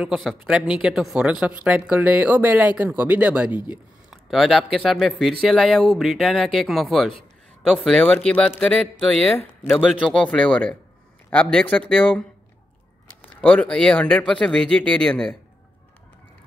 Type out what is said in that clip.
को सब्सक्राइब नहीं किया तो फ़ौरन सब्सक्राइब कर ले और बेल आइकन को भी दबा दीजिए। तो आज आपके साथ मैं फिर से लाया हूँ Britannia cake muffins. तो फ्लेवर की बात करें तो ये double choco flavour है, आप देख सकते हो, और ये 100% वेजिटेरियन है।